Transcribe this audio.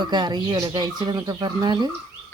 ഒക്കെ അറിയുമല്ലോ കരിച്ചിലെന്നൊക്കെ പറഞ്ഞാൽ.